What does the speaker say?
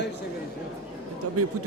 Tabii.